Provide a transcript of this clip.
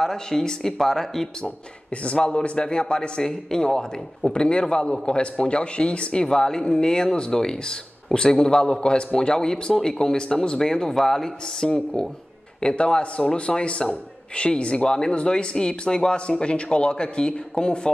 X e para Y. Esses valores devem aparecer em ordem. O primeiro valor corresponde ao x e vale menos 2. O segundo valor corresponde ao y e, como estamos vendo, vale 5. Então, as soluções são x igual a menos 2 e y igual a 5. A gente coloca aqui como